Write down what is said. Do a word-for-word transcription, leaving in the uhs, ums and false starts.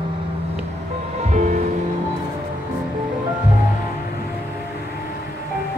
(no speech)